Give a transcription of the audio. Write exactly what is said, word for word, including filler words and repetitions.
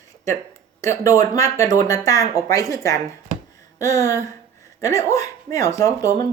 กระกระโดดมากกระโดดหน้าต่างออกไปคือกัน เออ ก็เลยโอ๊ยแมวสองตัวมัน